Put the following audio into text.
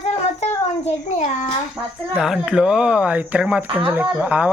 దాంట్లో అవి తిరగమాత గింజలు ఎక్కువ.